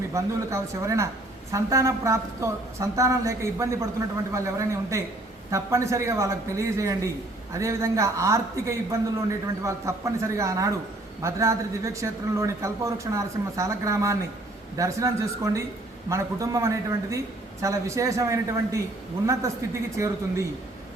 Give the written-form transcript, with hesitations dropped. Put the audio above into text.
మీ బంధువులు కావచ్చు, ఎవరైనా సంతాన ప్రాప్తితో సంతానం లేక ఇబ్బంది పడుతున్నటువంటి వాళ్ళు ఎవరైనా ఉంటే తప్పనిసరిగా వాళ్ళకు తెలియజేయండి. అదేవిధంగా ఆర్థిక ఇబ్బందుల్లో ఉండేటువంటి వాళ్ళు తప్పనిసరిగా ఆనాడు భద్రాద్రి దివ్యక్షేత్రంలోని కల్పవృక్ష నారసింహ సాలగ్రామాన్ని దర్శనం చేసుకోండి. మన కుటుంబం అనేటువంటిది చాలా విశేషమైనటువంటి ఉన్నత స్థితికి చేరుతుంది.